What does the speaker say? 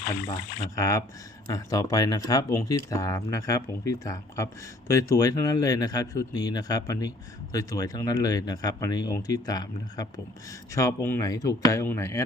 1,000 บาทนะครับอ่ะต่อไปนะครับองค์ที่3นะครับองค์ที่3ครับสวยๆทั้งนั้นเลยนะครับ ชุดนี้นะครับอันนี้สวยๆทั้งนั้นเลยนะครับอันนี้องค์ที่3นะครับผมชอบองค์ไหนถูกใจองค์ไหนแอด